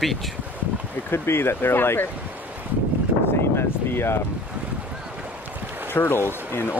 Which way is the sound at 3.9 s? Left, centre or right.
Left.